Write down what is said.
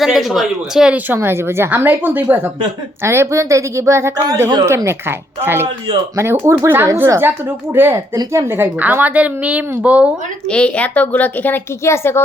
ছেড়ির সময় হয়ে যাবো, যা। আমরা এই পর্যন্তই বসে থাকবো। আর এই পর্যন্ত এদিকে বসে থাকুন, দেখুন কেমনে খায় খালি, মানে উড়পুরি করে চামচ যতটুকু উঠে তাহলে কেমনে খাইবো? আমাদের মিম বউ এই এতগুলো এখানে কি কি আছে?